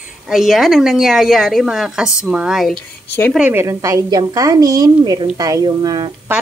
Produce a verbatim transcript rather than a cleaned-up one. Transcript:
Ayan ang nangyayari, mga kasmile. Siyempre, meron tayo diyang kanin, meron tayong uh,